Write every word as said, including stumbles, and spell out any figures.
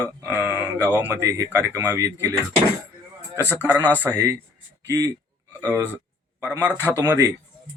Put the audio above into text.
अ, गावामध्ये हे कार्यक्रम आयोजित केले जातो. त्याचं कारण असं आहे की अ, परमार्थामध्ये.